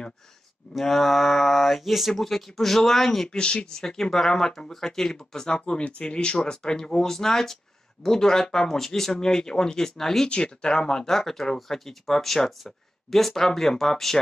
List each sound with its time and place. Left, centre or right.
0.7 s speech: centre
3.3 s speech: centre